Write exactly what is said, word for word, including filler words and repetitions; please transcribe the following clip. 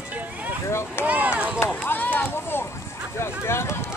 Girl. One more. One more. Go, Scout.